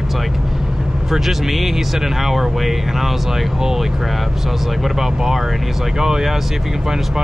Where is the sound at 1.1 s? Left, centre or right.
Centre.